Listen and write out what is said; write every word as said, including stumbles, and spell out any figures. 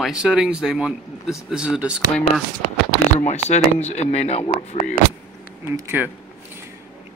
My settings, they want this, this is a disclaimer. These are my settings. It may not work for you. Okay.